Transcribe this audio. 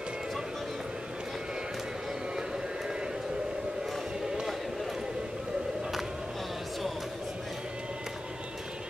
そんなに。ああ、そうですね。